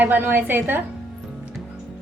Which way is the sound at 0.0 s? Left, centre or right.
Right.